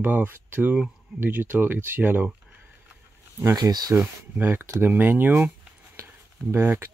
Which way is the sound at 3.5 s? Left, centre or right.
Right.